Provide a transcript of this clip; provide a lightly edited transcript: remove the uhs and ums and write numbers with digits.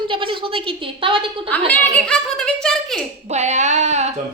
तुमच्यापाशीच होतं किती तवा ते कुठं? मॅगी खात होत, विचार की. बया.